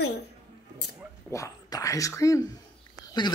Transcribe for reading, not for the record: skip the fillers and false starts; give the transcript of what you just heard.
What? The ice cream? Look at